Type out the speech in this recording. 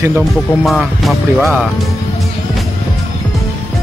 Siendo un poco más privada.